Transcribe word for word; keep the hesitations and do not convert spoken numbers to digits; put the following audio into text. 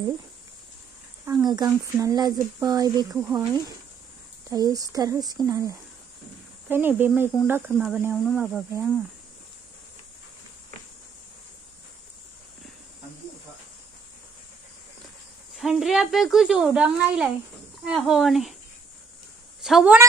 आङो गां फुनानै लाजोब्बाय बेखौहाय दायो सिथार होसिगोन आरो। ओमफ्राय नैबे मैगं दाखोर माबानायावनो माबाबाय आङो। सान्द्रिया बे गोजौआव दां नायलाय। हनै सावबावनांगौ।